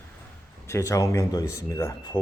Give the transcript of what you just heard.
제 좌우명도 있습니다.